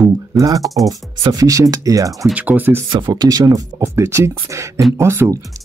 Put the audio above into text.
Lack of sufficient air, which causes suffocation of the chicks, and also